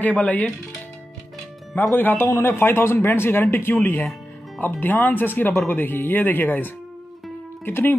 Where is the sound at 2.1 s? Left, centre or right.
Left.